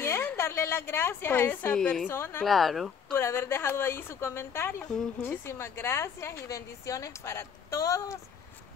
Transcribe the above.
Bien, darle las gracias a esa persona por haber dejado ahí su comentario. Muchísimas gracias y bendiciones para todos.